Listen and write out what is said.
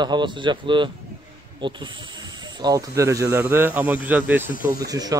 Hava sıcaklığı 36 derecelerde ama güzel bir esinti olduğu için şu